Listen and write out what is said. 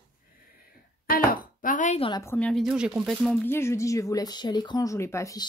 Alors, pareil, dans la première vidéo, j'ai complètement oublié. Je dis, je vais vous l'afficher à l'écran, je ne vous l'ai pas affiché.